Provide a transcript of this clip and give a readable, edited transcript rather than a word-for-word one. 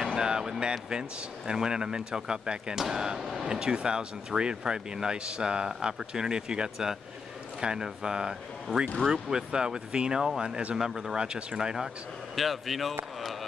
With Matt Vince and winning a Mintel Cup back in 2003, it'd probably be a nice opportunity if you got to kind of regroup with Vino as a member of the Rochester Knighthawks. Yeah, Vino.